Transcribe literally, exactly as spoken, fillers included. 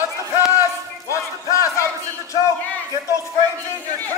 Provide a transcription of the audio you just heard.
Watch the pass. Watch the pass opposite the choke. Get those frames in. You're